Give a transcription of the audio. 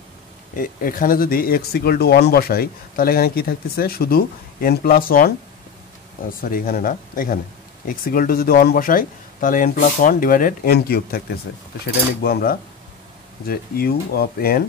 এখানে যদি x equal to one বসাই, তাহলে এখানে কি থাকতেছে? শুধু N plus one, sorry, এখানে না, এখানে x equal to যদি ওয়ান বসাই, তাহলে n plus one divided n cube থাকতেছে। তো সেটাই লিখবো আমরা যে you of N.